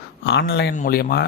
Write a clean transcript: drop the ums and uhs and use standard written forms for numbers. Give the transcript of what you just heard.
Online மூலியமாக.